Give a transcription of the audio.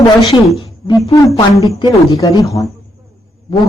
বয়সেই বিপুল পাণ্ডিত্যের অধিকারী হন। বহু।